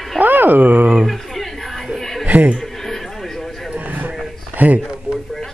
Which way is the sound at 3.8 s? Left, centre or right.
Right.